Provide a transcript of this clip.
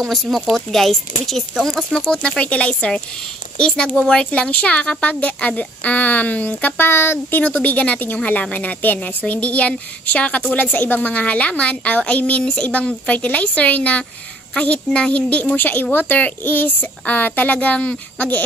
Osmocote guys, which is itong Osmocote na fertilizer is nagwo-work lang siya kapag tinutubigan natin yung halaman natin. So hindi yan siya katulad sa ibang mga halaman, I mean sa ibang fertilizer na kahit na hindi mo siya i-water is talagang mag